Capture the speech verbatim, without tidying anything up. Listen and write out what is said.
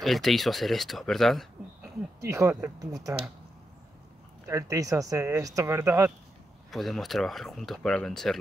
Él te hizo hacer esto, ¿verdad? Hijo de puta. Él te hizo hacer esto, ¿verdad? Podemos trabajar juntos para vencerlo.